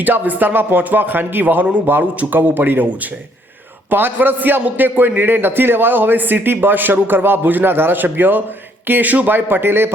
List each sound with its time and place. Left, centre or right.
0.0 s a man's voice: right
3.8 s a man's voice: right